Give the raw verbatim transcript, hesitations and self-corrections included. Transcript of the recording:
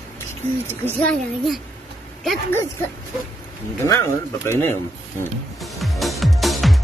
Kena, patay na yun. Hmm.